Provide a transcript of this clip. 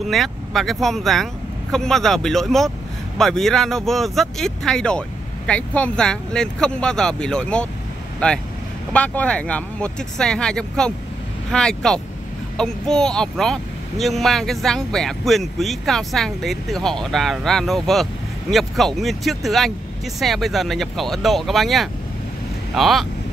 Nét và cái form dáng không bao giờ bị lỗi mốt, bởi vì Range Rover rất ít thay đổi cái form dáng nên không bao giờ bị lỗi mốt. Đây, các bác có thể ngắm một chiếc xe 2.0 hai cầu, ông vua off-road nhưng mang cái dáng vẻ quyền quý cao sang đến từ họ là Range Rover, nhập khẩu nguyên chiếc từ Anh. Chiếc xe bây giờ là nhập khẩu Ấn Độ các bác nhá. Đó.